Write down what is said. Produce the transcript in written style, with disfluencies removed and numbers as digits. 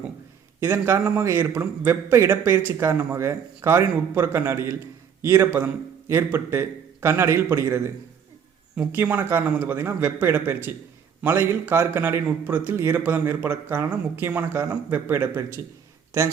இதன் காரணமாக ஏற்படும் வெப்ப இடப்பெயர்ச்சி காரணமாக காரின் உட்புற கண்ணாடியில் ஈரப்பதம் ஏற்பட்டு கண்ணாடியில் படுகிறது. முக்கியமான காரணம் வந்து பார்த்திங்கன்னா வெப்ப இடப்பெயர்ச்சி. மழையில் கார் கண்ணாடியின் உட்புறத்தில் ஈரப்பதம் ஏற்பட காரணம் முக்கியமான காரணம் வெப்ப இடப்பெயர்ச்சி. Thanks.